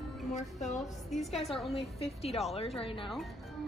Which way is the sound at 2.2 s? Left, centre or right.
Centre.